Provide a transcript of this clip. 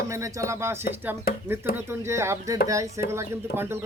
মেনে চলা বা সিস্টেম নিত্য নতুন যে আপডেট দেয় সেগুলো কিন্তু কন্ট্রোল।